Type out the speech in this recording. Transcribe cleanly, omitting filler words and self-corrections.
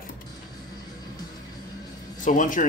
So once your